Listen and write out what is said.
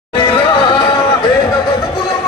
పేద బతుకుల.